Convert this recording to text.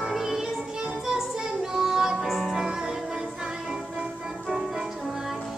Is Kansas in August, time as high as the 4th of July.